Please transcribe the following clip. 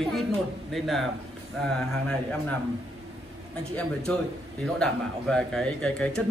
Ít luôn, nên là hàng này thì em làm anh chị em về chơi thì nó đảm bảo về cái chất.